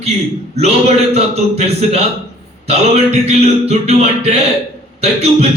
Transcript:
లోబడే తత్వం తెలిసిన తల వెంట్రుకలు దుడ్డు అంటే తగ్గింపు.